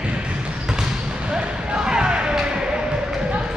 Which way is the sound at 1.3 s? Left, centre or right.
Right.